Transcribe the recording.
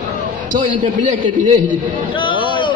Soe nyang teupiléh, teupiléh jih.